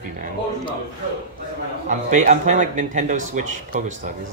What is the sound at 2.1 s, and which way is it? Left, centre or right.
Speech, right.